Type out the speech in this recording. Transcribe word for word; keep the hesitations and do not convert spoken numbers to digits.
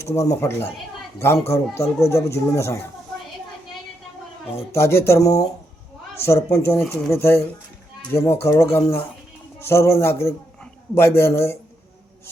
કુમાર મફતલાલ, ગામ ખરોડ, તાલુકો જબ, જિલ્લો મહેસાણા. અ, તાજેતરમાં સરપંચોની ચૂંટણી થઈ, જેમાં ખરોડ ગામના સર્વ નાગરિક ભાઈ બહેનોએ.